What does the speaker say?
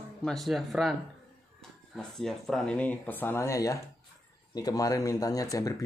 Mas Zafran. Mas Zafran ini pesanannya ya. Ini kemarin mintanya chamber.